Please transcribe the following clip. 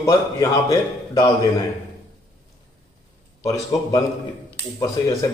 ऊपर यहाँ पे डाल देना है और इसको बंद ऊपर से ऐसे।